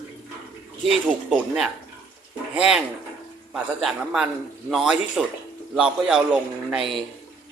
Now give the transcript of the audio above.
ที่ถูกตุ๋นเนี่ย แห้งปราศจากน้ำมันน้อยที่สุด เราก็จะเอาลงใน